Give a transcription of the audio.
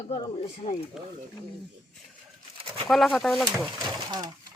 গরম হয়েছে নাই। কলা পাতাও লাগবো। হ্যাঁ।